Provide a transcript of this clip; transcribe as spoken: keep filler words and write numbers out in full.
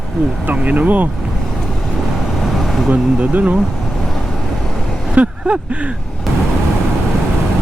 Putang ina mo. Ang ganda dun, oh.